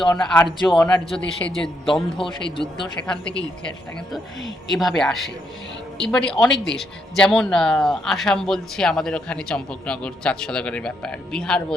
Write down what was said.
আর্য অনার্য দেশে যে দ্বন্দ্ব, সেই যুদ্ধ, সেখান থেকে ইতিহাসটা কিন্তু এভাবে আসে। এবারে অনেক দেশ, যেমন আসাম বলছে আমাদের ওখানে চম্পকনগর চাঁদ সদাগরের ব্যাপার, বিহার।